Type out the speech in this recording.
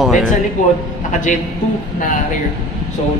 Then sa likod, naka Gen 2 na rear. So,